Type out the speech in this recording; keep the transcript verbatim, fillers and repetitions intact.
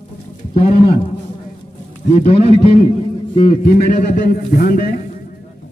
चौरामन, ये दोनों ही टीम के टीम मैनेजर ध्यान दें।